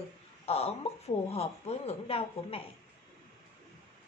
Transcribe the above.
Ở mức phù hợp với ngưỡng đau của mẹ.